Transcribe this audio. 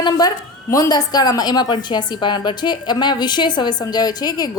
Number Mohandas કાણામાં, એમાં પણ 86 પાના નંબર છે. એમાં વિશેષ હવે સમજાવે છે કે.